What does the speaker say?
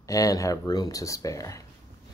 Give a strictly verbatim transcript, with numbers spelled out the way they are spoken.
And have room to spare.